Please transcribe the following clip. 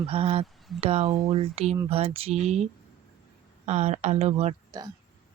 ভাত, ডাউল, ডিম ভাজি আর আলু ভর্তা।